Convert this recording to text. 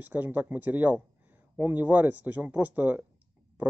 Скажем так, материал. Он не варится, то есть он просто.